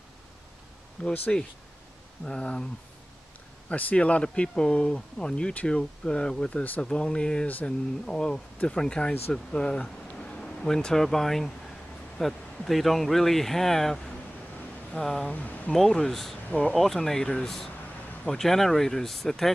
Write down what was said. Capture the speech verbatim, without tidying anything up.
We'll see. Um, I see a lot of people on YouTube uh, with the Savonius and all different kinds of uh, wind turbine, but they don't really have um, motors or alternators or generators attached.